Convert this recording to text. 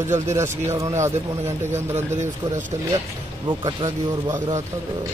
जल्दी अरेस्ट किया उन्होंने, आधे पौने घंटे के अंदर अंदर ही उसको अरेस्ट कर लिया। वो कटरा की ओर भाग रहा था। तो।